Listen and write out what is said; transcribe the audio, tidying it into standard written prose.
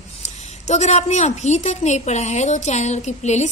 तो अगर आपने अभी तक नहीं पढ़ा है तो चैनल की प्लेलिस्ट।